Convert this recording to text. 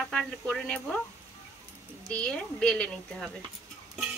আকার করে নেব, দিয়ে বেলে নিতে হবে।